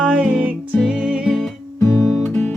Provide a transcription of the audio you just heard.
อีกที